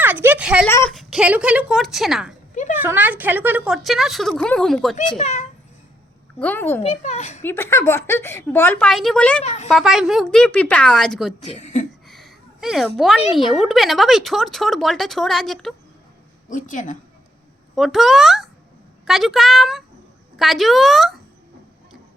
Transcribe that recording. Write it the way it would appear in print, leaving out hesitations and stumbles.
আজকে খেলা খেলু খেলু করছে না সোনা, আজ খেলু খেলু করছে না, শুধু ঘুমু ঘুমু করছে। ঘুম ঘুমু। পিপা বল বল পাইনি বলে পাপাই মুখ দিয়ে পিপা আওয়াজ করছে। এই বল নিয়ে উঠবে না বাবা, এই ছোড় ছোড় বলটা ছোড় আজ একটু। উঠছে না। ওঠো কাজু কাম কাজু।